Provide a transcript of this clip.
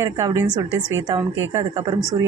இருக்க அப்படின்னு சொல்லிட்டு ஸ்வேதாவும் கேட்க, அதுக்கப்புறம் சூர்யா.